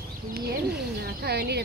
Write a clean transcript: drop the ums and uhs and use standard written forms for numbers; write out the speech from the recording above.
Bien, acaba de venir.